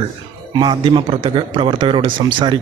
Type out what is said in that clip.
മാധ്യമ പ്രവർത്തകരോട് സംസാരിക്കും.